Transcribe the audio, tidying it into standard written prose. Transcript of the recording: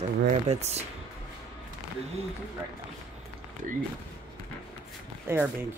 The rabbits. They're eating food right now. They're eating. They are being